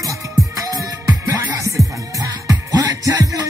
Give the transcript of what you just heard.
Watch out.